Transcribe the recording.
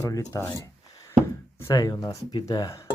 Пролітає. Цей у нас піде.